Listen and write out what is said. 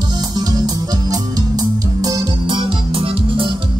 (no speech)